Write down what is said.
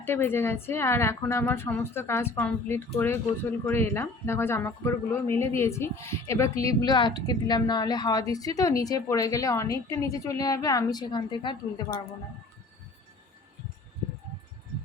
4টে বেজে গেছে আর এখন আমার সমস্ত কাজ কমপ্লিট করে গোসল করে এলাম। দেখো জামা কাপড়গুলো মেলে দিয়েছি, এবার ক্লিপগুলো আটকে দিলাম, নাহলে হাওয়া দিচ্ছি তো নিচে পড়ে গেলে অনেকটা নিচে চলে যাবে, আমি সেখান থেকে আর তুলতে পারবো না।